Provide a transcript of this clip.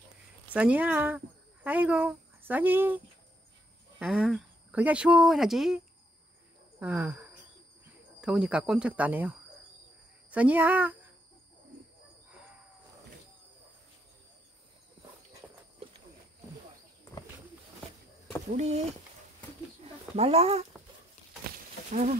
써니야, 아이고, 써니. 아, 거기가 시원하지? 아, 더우니까 꼼짝도 안 해요. 써니야. 우리 말라. 아.